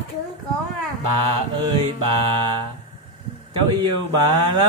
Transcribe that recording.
Bà ơi bà, cháu yêu bà lắm.